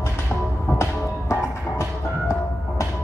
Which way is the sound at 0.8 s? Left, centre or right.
Left.